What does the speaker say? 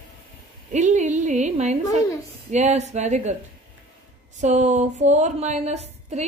ಇಲ್ಲಿ minus. Minus. Yes, very good. So 4 minus 3.